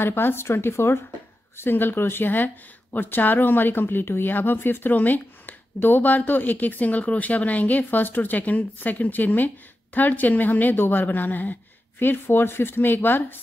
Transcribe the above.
हमारे पास 24 single crochet है और 4 रो हमारी कंप्लीट हुई है। अब हम फिफ्थ रो में 2 बार तो एक एक सिंगल क्रोशिया बनाएंगे, फर्स्ट और सेकंड चेन में, थर्ड चेन में हमने 2 बार बनाना है, फिर फोर्थ फिफ्थ में एक बार,